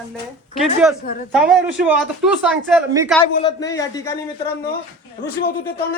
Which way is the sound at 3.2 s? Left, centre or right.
Centre.